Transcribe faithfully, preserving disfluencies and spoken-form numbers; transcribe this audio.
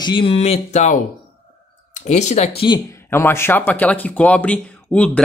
De metal. Este daqui é uma chapa, aquela que cobre o